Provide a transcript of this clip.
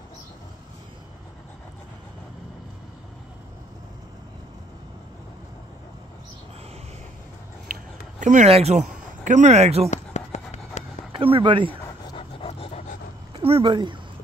Come here, Axel. Come here, Axel. Come here, buddy. Come here, buddy.